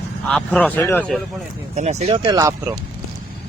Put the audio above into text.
આફરો સડ્યો છે. તને સડ્યો કે આફરો?